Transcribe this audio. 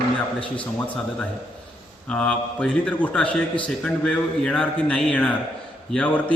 मी आपल्याशी संवाद साधत आहे. पहिली तर गोष्ट अशी आहे की सेकंड वेव येणार की नाही येणार यावरती.